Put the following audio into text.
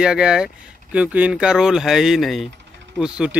दिया गया है क्योंकि इनका रोल है ही नहीं उस शूटिंग।